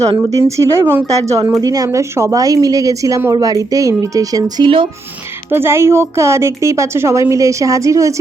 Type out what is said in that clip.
জন্মদিন ছিল এবং তার জন্মদিনে আমরা সবাই মিলে গেছিলাম ওর বাড়িতে, ইনভিটেশন ছিল। তো যাই হোক, দেখতেই পাচ্ছ সবাই মিলে এসে হাজির হয়েছি।